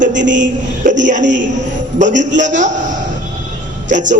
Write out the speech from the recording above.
पद्धतीने कधी यांनी बघितलं का? त्याचं.